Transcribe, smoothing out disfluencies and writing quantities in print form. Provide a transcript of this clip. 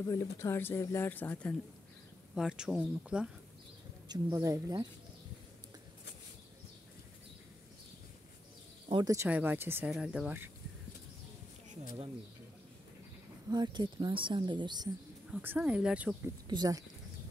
Böyle bu tarz evler zaten var çoğunlukla. Cumbalı evler. Orada çay bahçesi herhalde var. Şu aradan mı gidiyor? Fark etmez, sen bilirsin. Baksana evler çok güzel.